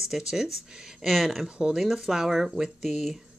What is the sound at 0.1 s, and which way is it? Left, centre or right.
Speech, centre.